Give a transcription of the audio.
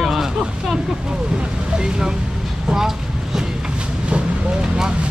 一、两、三、四、五、六。